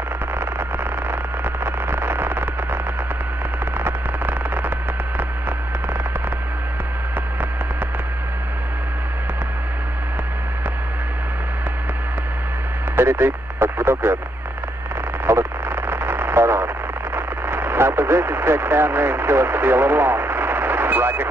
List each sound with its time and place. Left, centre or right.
1.1 s a sound: right
12.9 s radio: right
15.2 s radio: right